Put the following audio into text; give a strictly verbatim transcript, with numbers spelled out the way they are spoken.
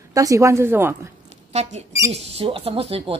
他喜欢吃什么？他就就什么水果。